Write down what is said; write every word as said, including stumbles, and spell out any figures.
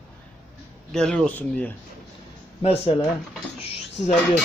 Gelir olsun diye. Mesela size göstereyim.